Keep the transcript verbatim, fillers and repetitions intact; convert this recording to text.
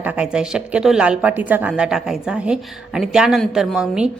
टाकायचा आहे. शक्यतो लाल पाटीचा कांदा टाकायचा आहे. आणि त्यानंतर मग मी.